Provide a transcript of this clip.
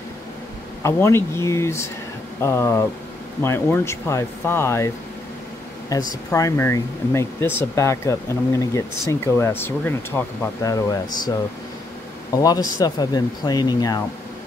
I want to use my Orange Pi 5 as the primary and make this a backup, and I'm going to get SyncOS. So we're going to talk about that OS. So a lot of stuff I've been planning out.